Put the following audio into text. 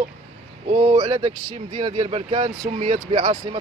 وعلى داك الشيء مدينة ديال بركان سميت بعاصمه.